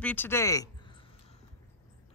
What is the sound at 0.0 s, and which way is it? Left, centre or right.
Speech, centre.